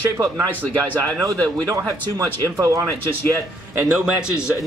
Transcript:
Shape up nicely, guys. I know that we don't have too much info on it just yet, and no matches,